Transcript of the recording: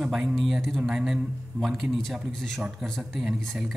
में बाइंग नहीं आती तो 991 के नीचे आप लोग इसे शॉर्ट कर सकते हैं, यानी कि सेल।